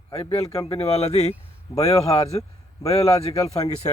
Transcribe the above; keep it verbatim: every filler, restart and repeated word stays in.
IPL company వాళ్ళది బయోహార్జ్ biological fungicide.